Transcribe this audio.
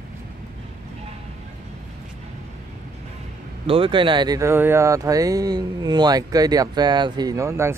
Đối với cây này thì tôi thấy ngoài cây đẹp ra thì nó đang.